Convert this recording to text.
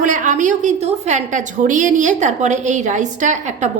তাহলে আমিও কিন্তু ফ্যানটা ঝরিয়ে নিয়ে তারপরে এই রাইসটা একটা